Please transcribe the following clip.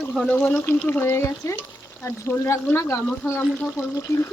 ঘন ঘন কিন্তু হয়ে গেছে, আর ঝোল রাখবো না, গামাখা গামাখা করবো কিন্তু।